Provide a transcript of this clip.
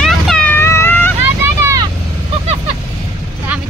তো আমি।